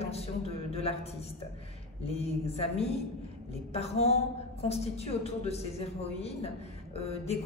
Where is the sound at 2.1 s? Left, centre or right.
Centre.